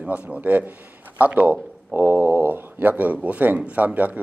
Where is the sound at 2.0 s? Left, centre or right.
Right.